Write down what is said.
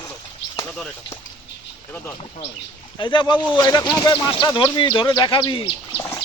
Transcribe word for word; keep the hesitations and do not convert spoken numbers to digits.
এই দেখ বাবু, এরকম ভাবে মাছটা ধরবি, ধরে দেখাবি।